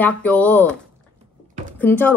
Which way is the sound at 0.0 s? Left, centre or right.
Centre.